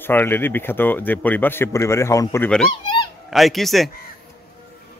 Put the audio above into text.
সরাইলেরই বিখ্যাত যে পরিবার, সে পরিবারের হাওন পরিবারের। আই কিসে?